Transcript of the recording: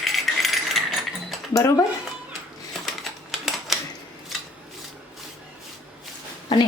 બરોબર? અને